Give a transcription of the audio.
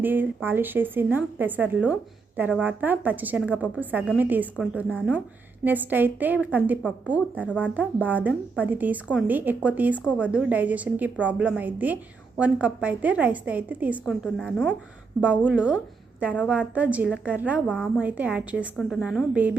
ఇది పాలిష్ చేసిన పెసర్లు, తర్వాత పచ్చిశనగపప్పు సగమే తీసుకుంటున్నాను. నెక్స్ట్ అయితే కందిపప్పు, తర్వాత బాదం 10 తీసుకోండి, ఎక్కువ తీసుకోవద్దు, డైజెషన్కి ప్రాబ్లం అయింది. 1 కప్ అయితే రైస్ అయితే తీసుకుంటున్నాను బౌలు. తర్వాత జీలకర్ర, వాము అయితే యాడ్ చేసుకుంటున్నాను. బేబీ.